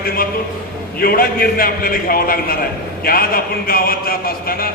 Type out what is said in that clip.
माध्यमातून एवढाच निर्णय आपल्याला घ्यावा लागणार आहे की आज आपण गावात जात असताना.